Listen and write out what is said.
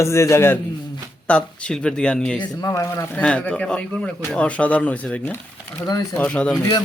যে জায়গায় আর কি তাঁত শিল্পের দিকে নিয়ে এসেছে। মামা এখন আপনি হ্যাঁ, তো কেমন করবেন করে অসাধারণ হয়েছে ভাই না? অসাধারণ হয়েছে। অসাধারণ।